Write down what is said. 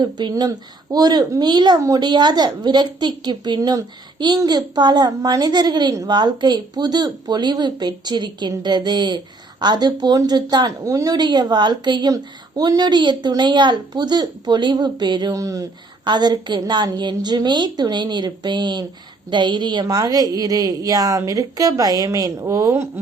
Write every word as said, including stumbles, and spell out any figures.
பின்னும் ஒரு மீள முடியாத விரக்திக்கு பின்னும் இங்கு பல மனிதர்களின் வாழ்க்கை புது பொலிவு பெற்றிருக்கின்றது. அது போன்று தான் உன்னுடைய வாழ்க்கையும் உன்னுடைய துணையால் புது பொலிவு பெறும். அதற்கு நான் என்றுமே துணை நிற்பேன். தைரியமாக இரு. யாம் இருக்க பயமேன். ஓம்.